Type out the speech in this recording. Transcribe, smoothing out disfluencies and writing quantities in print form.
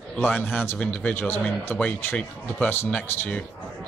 Lie in the hands of individuals. I mean, the way you treat the person next to you.